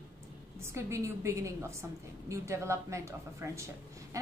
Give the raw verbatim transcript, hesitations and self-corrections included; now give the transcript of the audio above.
This could be new beginning of something, new development of a friendship. And